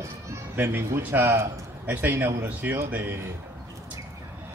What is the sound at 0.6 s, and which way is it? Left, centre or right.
A man's voice, right.